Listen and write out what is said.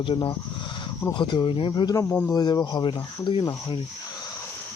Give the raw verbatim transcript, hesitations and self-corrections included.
যে না, কোনো ক্ষতি হয়নি। আমি ভেবেছিলাম বন্ধ হয়ে যাবে, হবে না, দেখি না হয়নি।